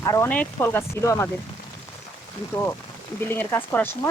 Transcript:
আর অনেক ফল গাছ ছিল আমাদের, কিন্তু বিল্ডিংয়ের কাজ করার সময়।